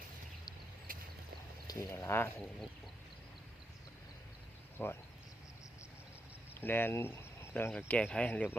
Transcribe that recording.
โอเคละ อันนี้มัน ว่าแล่น แล้วก็แก้ไขให้เรียบ